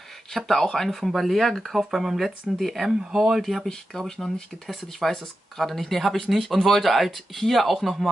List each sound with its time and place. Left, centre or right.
0.3 s speech: centre
3.0 s speech: centre
4.0 s speech: centre